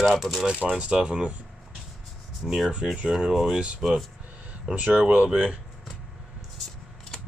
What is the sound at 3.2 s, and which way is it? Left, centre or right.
Speech, centre.